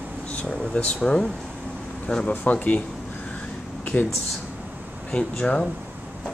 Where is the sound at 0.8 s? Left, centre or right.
Left.